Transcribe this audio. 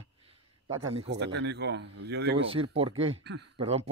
Está canijo, Está canijo. Yo te voy a decir por qué. Perdón.